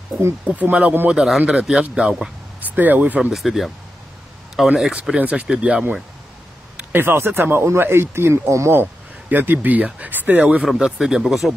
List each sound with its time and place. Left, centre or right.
0.5 s speech: centre
2.6 s speech: right
3.3 s speech: centre
6.8 s speech: right
9.3 s speech: right; by 11.5 s centre